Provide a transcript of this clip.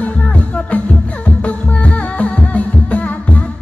ไม่ก็แบบคิดถึงจุงเมยอยากนัด